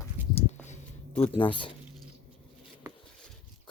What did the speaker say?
Тут у нас.